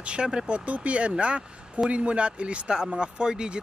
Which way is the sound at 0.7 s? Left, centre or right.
Right.